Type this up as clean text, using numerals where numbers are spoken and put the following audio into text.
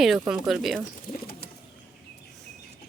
এরকম করবে ও।